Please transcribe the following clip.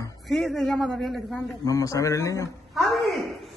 Sí, se llama David Alexander. Vamos a ver el niño. ¡Javi!